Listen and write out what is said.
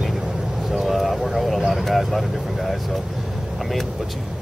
Anyone. So I work out with a lot of guys, a lot of different guys. So, I mean, but you.